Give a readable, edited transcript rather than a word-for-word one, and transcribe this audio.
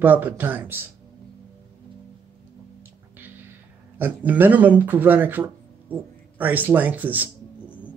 Up at times. The minimum Ravenna rice length is